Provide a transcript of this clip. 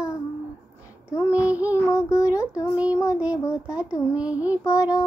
ତୁମେ ହିଁ ମୋ ଗୁରୁ, ତୁମେ ମୋ ଦେବତା, ତୁମେ ହିଁ ପରମ।